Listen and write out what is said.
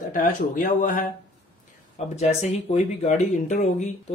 Attach हो गया हुआ है। अब जैसे ही कोई भी गाड़ी इंटर होगी तो।